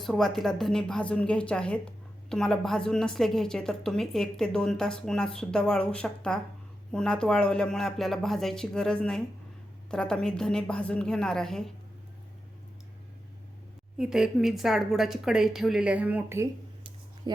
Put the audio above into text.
सुरुवातीला धने भाजून घ्यायचे आहेत. तुम्हाला भाजून नसले घ्यायचे तर तुम्ही 1 ते 2 तास उन्हातसुद्धा वाळवू शकता. उन्हात वाळवल्यामुळे आपल्याला भाजायची गरज नाही. तर आता मी धने भाजून घेणार आहे. इथे एक मी जाडबुडाची कढई ठेवलेली आहे मोठी.